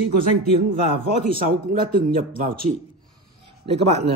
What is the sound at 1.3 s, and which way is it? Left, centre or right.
Speech, right.